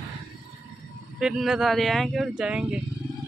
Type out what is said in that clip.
फिर नज़ारे आएंगे और जाएंगे।